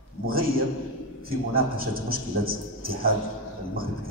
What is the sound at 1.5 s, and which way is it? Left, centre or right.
A man's voice, right.